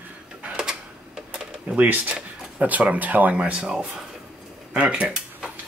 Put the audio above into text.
At least that's what I'm telling myself. Okay.